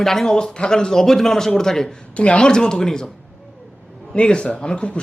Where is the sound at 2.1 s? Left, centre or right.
Left.